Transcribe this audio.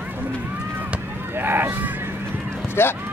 Yes. Step.